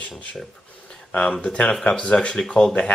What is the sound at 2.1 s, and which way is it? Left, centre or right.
Speech, left.